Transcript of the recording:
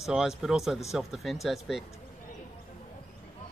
But also the self-defense aspect.